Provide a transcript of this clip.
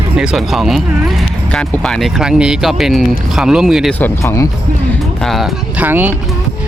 ในส่วนของ การปลูกป่าในครั้งนี้ก็เป็นความร่วมมือในส่วนของ ทั้ง